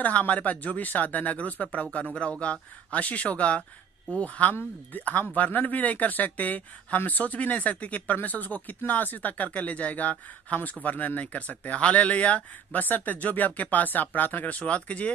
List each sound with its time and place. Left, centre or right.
0.0 s speech: left